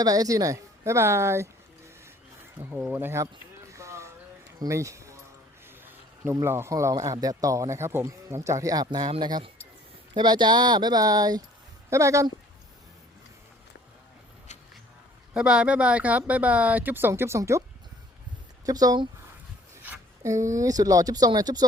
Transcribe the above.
บ๊ายบาย FC หน่อยบ๊ายบาย โอ้โหนะครับ นี่ หนุ่มหล่อของเรามาอาบแดดต่อนะครับผมหลังจากที่อาบน้ำนะครับ บ๊ายบายจ้าบ๊ายบายบ๊ายบายกัน บ๊ายบายบ๊ายบายครับบ๊ายบายจุ๊บส่งจุ๊บส่งจุ๊บ จุ๊บส่ง เอ้ยสุดหล่อจุ๊บส่งนะจุ๊บส่ง